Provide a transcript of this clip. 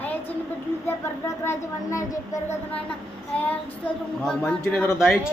అయ్యా, చిన్న బిడ్డలదే పరలోక రాజ్యం అన్నారు చెప్పారు కదా నాయన. అయ్యా, స్తోత్రం. మాకు మంచి నిద్ర దయచేయి.